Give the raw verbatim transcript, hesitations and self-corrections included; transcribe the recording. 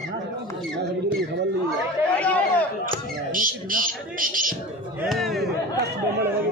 ना सब बुजुर्ग खबर ली।